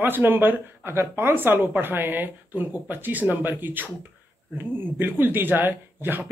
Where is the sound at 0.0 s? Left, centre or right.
Right.